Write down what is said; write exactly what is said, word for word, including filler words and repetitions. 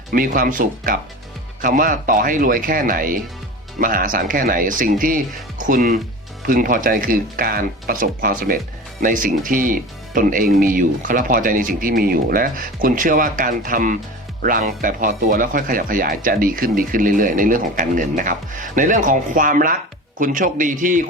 มีความสุขกับคำว่าต่อให้รวยแค่ไหน มหาศาลแค่ไหน สิ่งที่คุณพึงพอใจคือการประสบความสำเร็จในสิ่งที่ตนเองมีอยู่เขาและพอใจในสิ่งที่มีอยู่ และคุณเชื่อว่าการทำรังแต่พอตัวแล้วค่อยขยับขยายจะดีขึ้นดีขึ้นเรื่อยๆ ในเรื่องของการเงินนะครับ ในเรื่องของความรักคุณโชคดีที่